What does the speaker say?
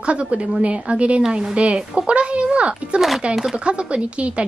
家族でもね、あげれないので、ここら辺はいつもみたいにちょっと家族に聞いたり。